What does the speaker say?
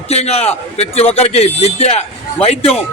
ముఖ్యంగా ప్రతి ఒక్కరికి విద్య, వైద్యం.